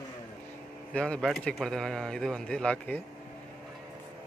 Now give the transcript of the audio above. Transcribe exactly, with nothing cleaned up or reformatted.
இதை வந்து battery check பண்ணுறதுக்கான இது வந்து லாக்கு.